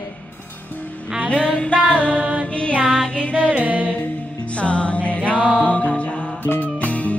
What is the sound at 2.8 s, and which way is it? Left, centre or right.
Music, centre.